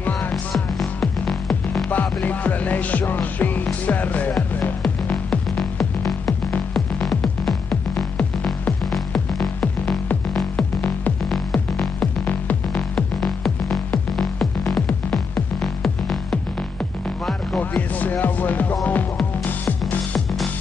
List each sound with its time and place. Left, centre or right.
0.0 s music: left
0.7 s music: centre
1.9 s music: left
5.6 s music: centre
9.6 s music: left
12.3 s music: left
12.9 s music: centre
14.9 s music: left
15.6 s music: centre
17.6 s music: left